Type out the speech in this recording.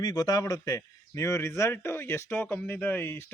ನಿಮಗೆ ಗೊತ್ತಾಗ್ಬಿಡುತ್ತೆ. ನೀವು ರಿಸಲ್ಟು ಎಷ್ಟೋ ಕಂಪ್ನಿದ ಇಷ್ಟು.